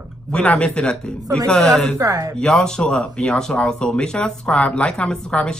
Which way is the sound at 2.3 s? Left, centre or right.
Centre.